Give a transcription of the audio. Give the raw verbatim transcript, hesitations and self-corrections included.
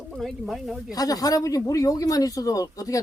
아니지 많이 나오지. 사실 할아버지 물이 여기만 있어도 어떻게.